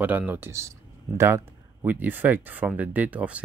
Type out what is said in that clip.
Further notice that with effect from the date of